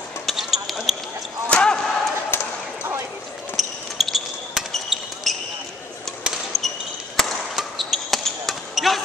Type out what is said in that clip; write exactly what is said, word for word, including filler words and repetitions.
That's all I all I need.